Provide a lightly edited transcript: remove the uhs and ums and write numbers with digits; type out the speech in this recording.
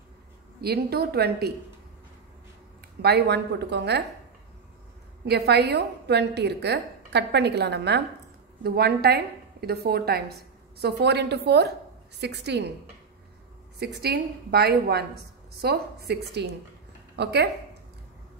Into 20 by 1 போட்டுக்கோங்க. இங்கே 5 20 இருக்குது, கட் பண்ணிக்கலாம் நம்ம. இது 1 டைம், இது 4 times. So 4 into 4 16, 16 by 1, so 16. Okay.